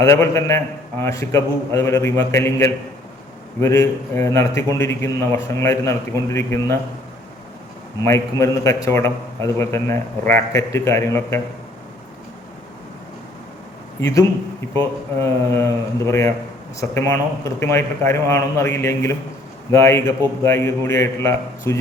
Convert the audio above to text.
അതേപോലെ തന്നെ ആഷിഖ് അബു, അതുപോലെ റീമ കല്ലിങ്കൽ ഇവർ നടത്തിക്കൊണ്ടിരിക്കുന്ന, വർഷങ്ങളായിട്ട് നടത്തിക്കൊണ്ടിരിക്കുന്ന മയക്കുമരുന്ന് കച്ചവടം, അതുപോലെ തന്നെ റാക്കറ്റ് കാര്യങ്ങളൊക്കെ ഇതും ഇപ്പോൾ എന്താ പറയുക, സത്യമാണോ കൃത്യമായിട്ടുള്ള കാര്യമാണോ എന്നറിയില്ലെങ്കിലും ഗായിക, പോപ്പ് ഗായിക കൂടിയായിട്ടുള്ള സുജി.